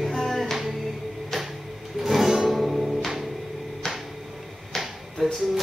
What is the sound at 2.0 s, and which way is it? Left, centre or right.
Music, centre.